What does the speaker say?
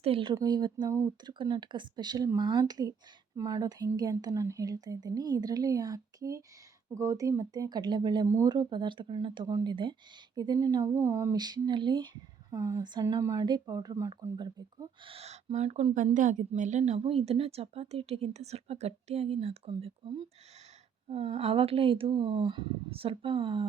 ಎಲ್ರಿಗೂ ಇವತ್ತು ನಾವು ಉತ್ತರ ಕರ್ನಾಟಕ ಸ್ಪೆಷಲ್ ಮಾದ್ಲಿ ಮಾಡೋದು ಹೇಗೆ ಅಂತ ನಾನು ಹೇಳ್ತಾ ಇದ್ದೀನಿ. ಇದರಲ್ಲಿ ಅಕ್ಕಿ, ಗೋಧಿ ಮತ್ತು ಕಡಲೆಬೇಳೆ ಮೂರು ಪದಾರ್ಥಗಳನ್ನ ತೊಗೊಂಡಿದ್ದೆ. ಇದನ್ನು ನಾವು ಮಿಷಿನಲ್ಲಿ ಸಣ್ಣ ಮಾಡಿ ಪೌಡ್ರ್ ಮಾಡ್ಕೊಂಡು ಬರಬೇಕು. ಮಾಡ್ಕೊಂಡು ಬಂದೇ ಆಗಿದ್ಮೇಲೆ ನಾವು ಇದನ್ನು ಚಪಾತಿ ಹಿಟ್ಟಿಗಿಂತ ಸ್ವಲ್ಪ ಗಟ್ಟಿಯಾಗಿ ನಾದ್ಕೊಬೇಕು. ಆವಾಗಲೇ ಇದು ಸ್ವಲ್ಪ.